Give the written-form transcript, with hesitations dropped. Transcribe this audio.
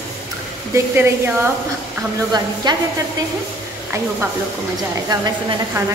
देखते रहिए आप हम लोग आगे क्या क्या करते हैं। I hope आप लोग को मज़ा आएगा। वैसे मैंने खाना।